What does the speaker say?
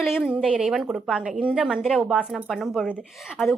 இந்த இறைவன் கொடுப்பாங்க. இந்த மந்திர உபாசனம் பண்ணும் பொழுது அது.